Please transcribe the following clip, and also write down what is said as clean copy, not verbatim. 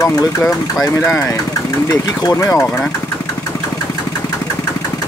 ร่องลึกแล้วไปไม่ได้เบรกขี้โคลนไม่ออกนะ